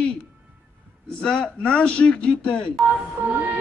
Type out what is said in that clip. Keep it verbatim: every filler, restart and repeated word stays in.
За наших дітей.